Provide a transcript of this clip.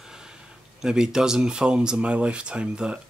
Maybe a dozen films in my lifetime that